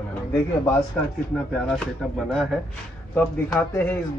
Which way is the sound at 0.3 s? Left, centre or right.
Centre.